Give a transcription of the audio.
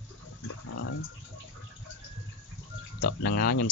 ហើយតបហ្នឹងហើយខ្ញុំ។